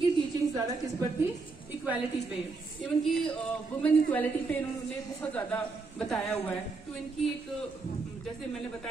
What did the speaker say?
की टीचिंग ज़्यादा किस पर थी? इक्वालिटी पे। इवन की वुमेन इक्वालिटी पे इन्होंने बहुत ज़्यादा बताया हुआ है। तो इनकी एक, जैसे मैंने बताया।